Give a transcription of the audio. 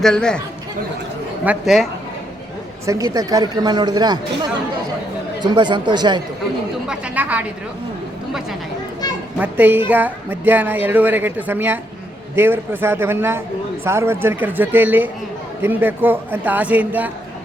ಅಲ್ವೇ? ಮತ್ತು ಸಂಗೀತ ಕಾರ್ಯಕ್ರಮ ನೋಡಿದ್ರ ತುಂಬ ಸಂತೋಷ ಆಯಿತು. ತುಂಬ ಚೆನ್ನಾಗಿ ಹಾಡಿದ್ರು, ತುಂಬ ಚೆನ್ನಾಗಿತ್ತು. ಮತ್ತು ಈಗ ಮಧ್ಯಾಹ್ನ 2:30 ಗಂಟೆ ಸಮಯ, ದೇವರ ಪ್ರಸಾದವನ್ನು ಸಾರ್ವಜನಿಕರ ಜೊತೆಯಲ್ಲಿ ತಿನ್ನಬೇಕು ಅಂತ ಆಸೆಯಿಂದ.